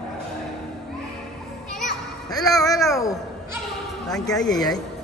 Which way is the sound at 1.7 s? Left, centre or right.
Left.